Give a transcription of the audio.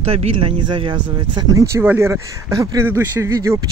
Обильно не завязывается. Нынче Валера в предыдущем видео.